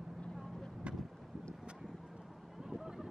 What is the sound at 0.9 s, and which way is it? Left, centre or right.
Vehicle, right.